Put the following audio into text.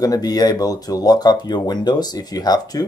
Going to be able to lock up your windows if you have to.